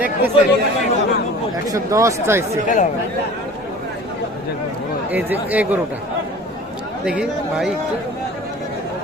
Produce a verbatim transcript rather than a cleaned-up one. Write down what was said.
দেখতেছেন একশো দশ চাইছে। এই যে এই গরুটা দেখি ভাই একটু।